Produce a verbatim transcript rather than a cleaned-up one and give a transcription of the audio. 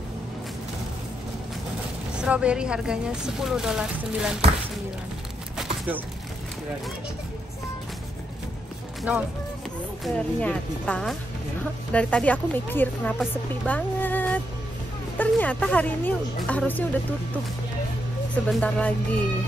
Strawberry harganya sepuluh dolar sembilan puluh sembilan. No, ternyata dari tadi aku mikir kenapa sepi banget. Ternyata hari ini harusnya udah tutup sebentar lagi.